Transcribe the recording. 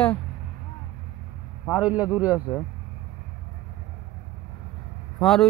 ফারুল্লা দূরে আছে। ফারুল।